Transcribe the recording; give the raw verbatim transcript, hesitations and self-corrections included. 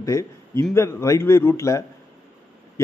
இந்த ரயில்வே ரூட்டில்.